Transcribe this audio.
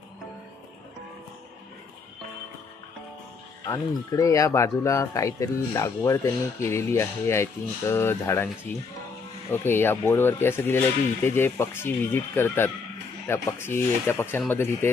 आणि इकडे या बाजूला काहीतरी लागवड त्यांनी केलेली आहे, I think झाडांची. ओके, या बोर्डवरती असं दिलेलं आहे की इथे जे पक्षी विजिट करतात त्या पक्ष्यांबद्दल इथे.